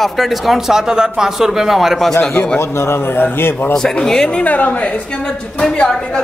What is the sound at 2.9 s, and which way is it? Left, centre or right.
Speech, left.